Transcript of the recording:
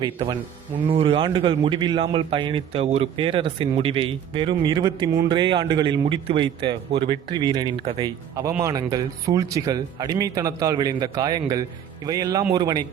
வைத்தவன். 300 ஆண்டுகள் முடிவில்லாமல் பயணித்த ஒரு பேரரசின் முடிவை வெறும் 23 ஆண்டுகளில் முடித்து வைத்த ஒரு வெற்றி வீரனின் கதை. அவமானங்கள், சூழ்ச்சிகள், அடிமைத்தனத்தால் விளைந்த காயங்கள் இவையெல்லாம் ஒருவனை